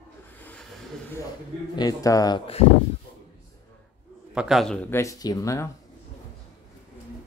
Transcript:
Итак, показываю гостиную.